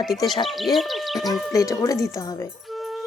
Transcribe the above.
বাটিতে সাজিয়ে প্লেটে করে দিতে হবে।